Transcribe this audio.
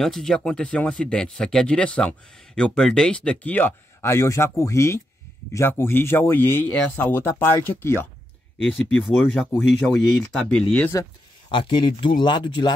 Antes de acontecer um acidente. Isso aqui é a direção. Eu perdi isso daqui, ó. Aí eu já corri, já olhei essa outra parte aqui, ó. Esse pivô eu já corri, já olhei, ele tá beleza. Aquele do lado de lá.